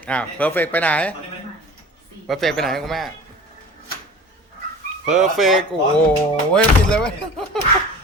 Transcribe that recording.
อ้าวเพอร์เฟกไปไหน เพอร์เฟกไปไหนคุณแม่ เพอร์เฟกโอ้โหเว้ยปิดเลยเว้ย